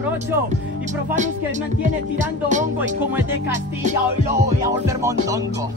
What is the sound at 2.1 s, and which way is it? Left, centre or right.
Speech, right.